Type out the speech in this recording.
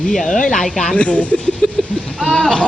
เหี้ยเอ้ยรายการกู